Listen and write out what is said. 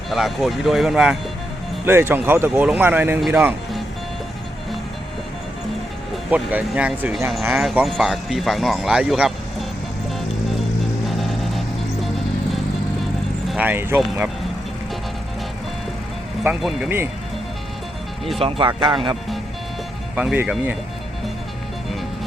ตลาดโคกอีโดยเพิ่นว่า เลยช่องเขาตะโกลงมาหน่อยหนึงพี่น้อง คนก็ย่างสื่อย่างหาของฝากพี่ฝากน้องหลายอยู่ครับ ให้ชมครับ ฟังพุ่นก็มีสองฝากทางครับ ฟังพี่ก็มี